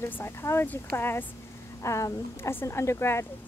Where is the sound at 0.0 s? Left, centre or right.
Left.